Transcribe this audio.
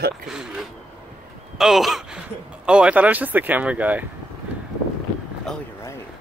Oh, I thought I was just the camera guy. Oh, you're right.